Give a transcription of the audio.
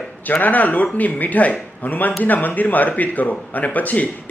ચણાના લોટની મીઠાઈ હનુમાનજીના મંદિરમાં અર્પિત કરો અને પછી